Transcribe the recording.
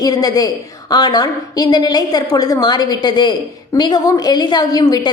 இருந்தது. ஆனால் இந்த நிலை தற்பொழுது மாறிவிட்டது. மிகவும் எளிதாகியும் விட்டது.